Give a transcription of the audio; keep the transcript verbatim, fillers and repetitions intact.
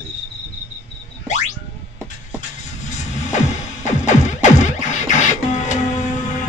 (no speech)